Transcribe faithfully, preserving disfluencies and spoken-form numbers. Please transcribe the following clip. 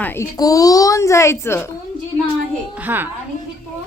इकून जायचं. इथून जिना आहे हा. आणि इथून.